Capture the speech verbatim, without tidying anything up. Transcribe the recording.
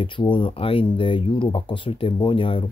주어는 I인데 you로 바꿨을 때 뭐냐?